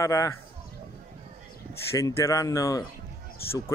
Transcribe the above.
Scenderanno su